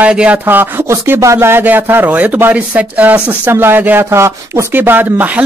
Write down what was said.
गया था। उसके बाद लाया गया था रैयत बारी सिस्टम लाया गया था। उसके बाद महल।